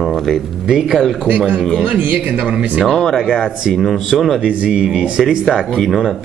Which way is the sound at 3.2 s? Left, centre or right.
Centre.